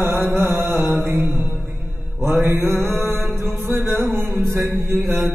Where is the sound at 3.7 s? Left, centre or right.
Right.